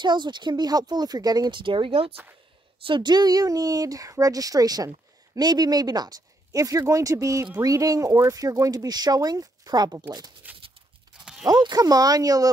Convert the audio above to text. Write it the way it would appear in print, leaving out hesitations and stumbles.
Which can be helpful if you're getting into dairy goats. So do you need registration? Maybe, maybe not. If you're going to be breeding or if you're going to be showing, probably. Oh, come on, you little.